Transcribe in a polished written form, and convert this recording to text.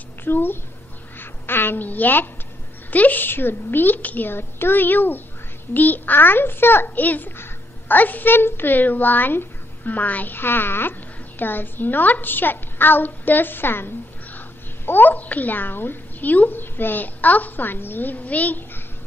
true. And yet, this should be clear to you. The answer is a simple one. My hat does not shut out the sun. Oh clown, you wear a funny wig.